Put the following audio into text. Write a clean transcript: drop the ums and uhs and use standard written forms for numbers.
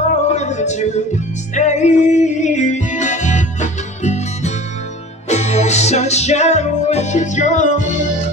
To stay. No sunshine when she's gone.